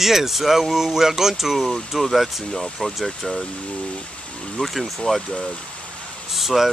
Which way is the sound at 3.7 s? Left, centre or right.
Left.